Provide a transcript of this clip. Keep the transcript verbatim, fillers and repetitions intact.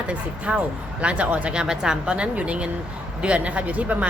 ถึงสิบ เท่า หลังจากออกจากงานประจำตอนนั้นอยู่ในเงินเดือนนะคะอยู่ที่ประมาณ